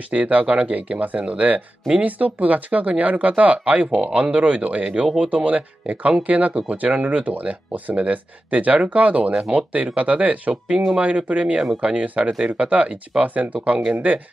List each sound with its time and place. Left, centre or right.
0.1 s speech: right